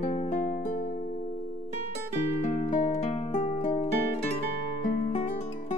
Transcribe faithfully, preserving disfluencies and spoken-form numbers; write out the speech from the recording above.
(no speech)